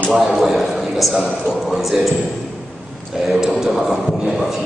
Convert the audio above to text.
Haya huwa yanafanyika sana kwa wenzetu. Utakuta makampuni hapa.